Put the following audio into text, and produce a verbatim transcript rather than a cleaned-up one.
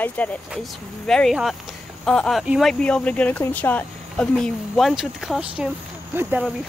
That it is very hot. Uh, uh, you might be able to get a clean shot of me once with the costume, but that'll be